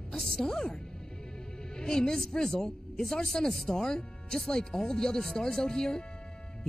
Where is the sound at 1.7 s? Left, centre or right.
Centre.